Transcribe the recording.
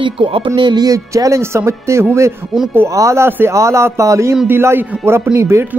को अपने लिए चैलेंज समझते हुए उनको आला से आला तालीम दिलाई और अपनी बेटियों।